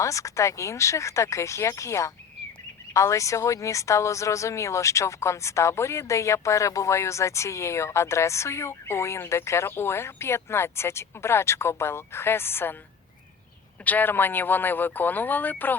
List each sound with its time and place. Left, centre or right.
0.0 s speech: left
13.8 s speech: left